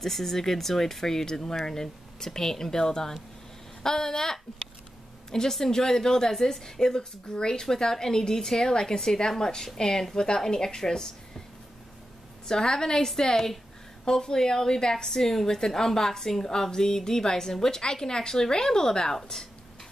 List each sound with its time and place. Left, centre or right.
0.0 s a woman's voice: centre
12.4 s a woman's voice: centre